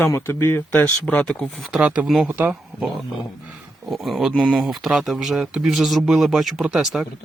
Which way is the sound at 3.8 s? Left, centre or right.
Centre.